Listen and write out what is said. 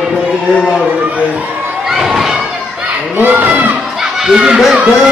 Taking back down.